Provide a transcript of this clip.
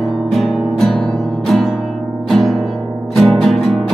(no speech)